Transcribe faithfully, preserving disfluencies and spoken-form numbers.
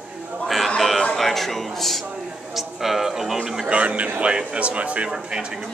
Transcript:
And uh, I chose uh, Alone in the Garden in White as my favorite painting of